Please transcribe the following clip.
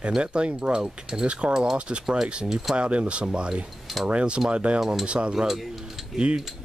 And that thing broke, and this car lost its brakes, and you plowed into somebody or ran somebody down on the side of the road, you